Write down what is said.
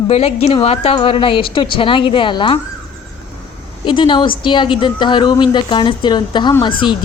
ಬೆಳಗ್ಗಿನ ವಾತಾವರಣ ಎಷ್ಟು ಚೆನ್ನಾಗಿದೆ ಅಲ್ಲ. ಇದು ನಾವು ಸ್ಟೇ ಆಗಿದ್ದಂತಹ ರೂಮಿಂದ ಕಾಣಿಸ್ತಿರುವಂತಹ ಮಸೀದಿ.